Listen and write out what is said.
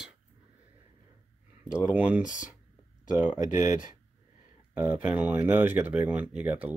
The little ones. So I did panel line those. You got the big one. You got the